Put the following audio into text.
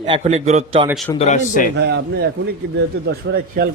এখনই গ্রোথটা অনেক সুন্দর আসছে। ভাই আপনি এখনই যেহেতু দর্শকরা খেয়াল।